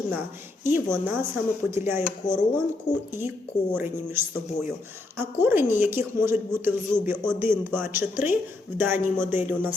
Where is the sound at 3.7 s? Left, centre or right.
Centre.